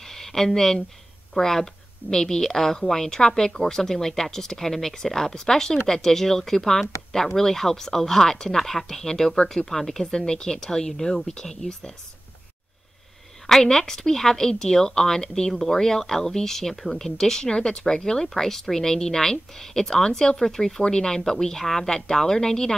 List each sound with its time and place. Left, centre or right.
0.0 s a sound: centre
1.3 s speech: centre
13.5 s speech: centre
18.3 s speech: centre